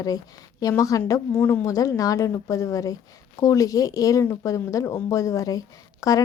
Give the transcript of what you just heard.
யமகண்டம் 3 முதல் 4:30 வரை. கூலிகை 7:30 முதல் 9 வரை.